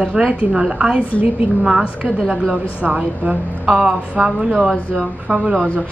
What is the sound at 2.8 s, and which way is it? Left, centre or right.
A woman's voice, right.